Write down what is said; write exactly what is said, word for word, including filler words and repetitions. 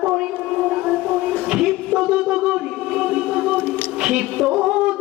ক্ষিপ্ত দ্রুত গতি, ক্ষিপ্ত।